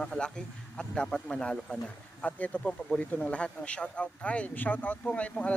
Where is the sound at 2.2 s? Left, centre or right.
Centre.